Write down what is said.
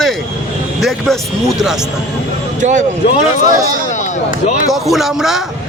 দেখবে স্মুথ রাস্তা, কোনো সমস্যা নেই। তখন আমরা।